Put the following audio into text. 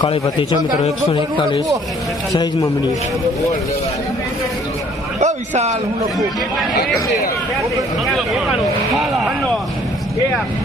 કાળી પત્તી છે મિત્રો, 141 સાઈઝમાં મીડિયમ. વિશાલ, હું લખું. 91, 1.